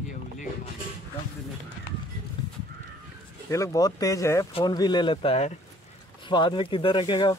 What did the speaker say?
ये लोग बहुत तेज है, फोन भी ले लेता है, बाद में किधर रखेगा।